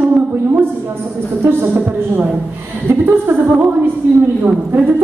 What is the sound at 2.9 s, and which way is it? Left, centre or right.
A woman's voice, right.